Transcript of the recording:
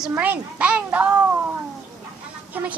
จะมาเล่นแป้งดอง ที่มัน